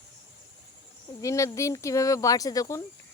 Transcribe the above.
দিনের দিন কিভাবে বাড়ছে দেখুন।